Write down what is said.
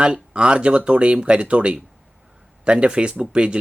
ആർജവത്തോടെയും കരുത്തോടെയും തന്റെ ഫേസ്ബുക്ക് പേജിൽ.